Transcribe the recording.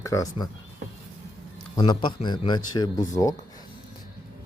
Прекрасна. Вона пахне, наче бузок.